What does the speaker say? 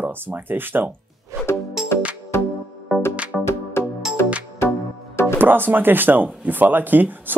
Próxima questão. Próxima questão, e fala aqui sobre